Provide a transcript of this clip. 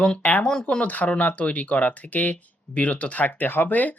এবং এমন কোনো ধারণা তৈরি করা থেকে বিরত থাকতে হবে।